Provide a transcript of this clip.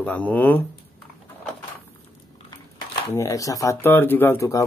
Kamu. Ini eksavator juga untuk kamu.